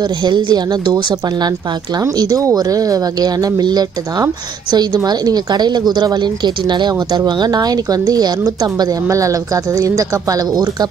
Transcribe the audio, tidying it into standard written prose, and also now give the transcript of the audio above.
ஒரு ஹெல்த்தியான தோசை பண்ணலான்னு பார்க்கலாம். இதுவும் ஒரு வகையான மில்லட்டு தான். ஸோ இது மாதிரி நீங்கள் கடையில் குதிரைவாலின்னு கேட்டினாலே அவங்க தருவாங்க. நான் இன்னைக்கு வந்து 250 ml அளவுக்கு, அதாவது இந்த கப் அளவு, ஒரு கப்.